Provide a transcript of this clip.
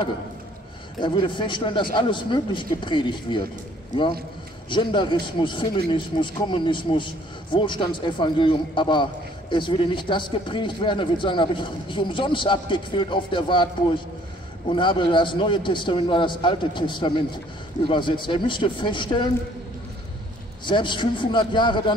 Er würde feststellen, dass alles möglich gepredigt wird. Ja? Genderismus, Feminismus, Kommunismus, Wohlstandsevangelium, aber es würde nicht das gepredigt werden. Er würde sagen, habe ich mich umsonst abgequält auf der Wartburg und habe das Neue Testament oder das Alte Testament übersetzt. Er müsste feststellen, selbst 500 Jahre danach,